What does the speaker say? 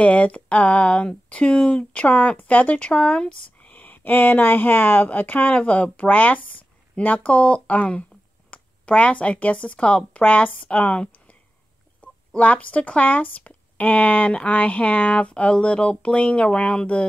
With two feather charms, and I have a kind of a brass knuckle, brass, I guess it's called brass lobster clasp, and I have a little bling around the